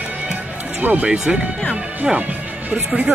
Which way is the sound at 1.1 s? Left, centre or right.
Centre.